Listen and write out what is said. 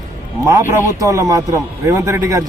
మా ప్రభుత్వంలో మాత్రం రేవంత్ రెడ్డి గారు.